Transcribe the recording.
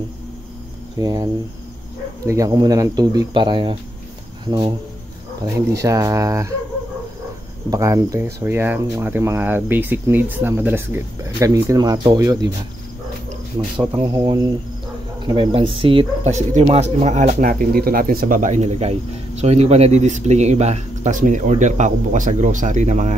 So yan. Lagyan ko muna ng tubig para ano, para hindi siya bakante. So yan, yung ating mga basic needs na madalas gamitin, mga toyo, di ba? Mga sotanghon, ano ba yung pansit. Tapos ito yung mga alak natin, dito natin sa baba inilagay. So hindi ko pa nadi-display yung iba. Tapos may order pa ako bukas sa grocery na mga